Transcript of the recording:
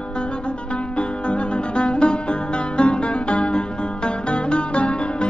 (no speech)